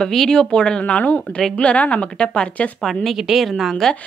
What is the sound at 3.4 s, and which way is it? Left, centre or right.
Speech, centre.